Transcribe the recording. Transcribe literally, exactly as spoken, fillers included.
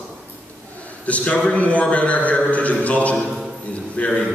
Discovering more about our heritage and culture is very